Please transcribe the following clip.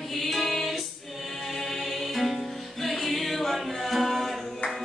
Here to stay, but you are not alone.